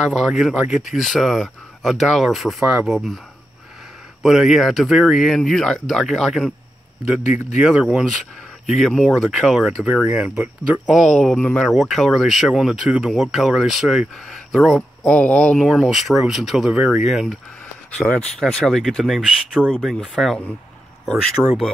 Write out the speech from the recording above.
I get these $1 for 5 of them. But yeah, at the very end, I can the other ones, you get more of the color at the very end. But they're all of them, no matter what color they show on the tube and what color they say, they're all normal strobes until the very end. So that's how they get the name Strobing Fountain or Strobo.